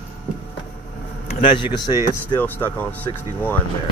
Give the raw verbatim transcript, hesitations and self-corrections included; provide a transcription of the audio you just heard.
And as you can see, it's still stuck on sixty-one there.